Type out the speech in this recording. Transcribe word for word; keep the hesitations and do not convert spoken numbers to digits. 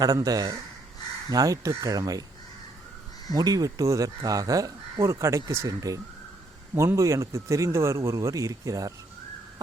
கடந்த ஞாயிற்றுக்கிழமை முடி வெட்டுவதற்காக ஒரு கடைக்கு சென்றேன். முன்பு எனக்கு தெரிந்தவர் ஒருவர் இருக்கிறார்.